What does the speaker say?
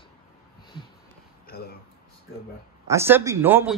Hello. It's good, bro. I said be normal.